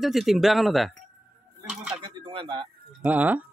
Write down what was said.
Itu ditimbang ngono ta? Ini pun saged hitungan, Pak. Heeh.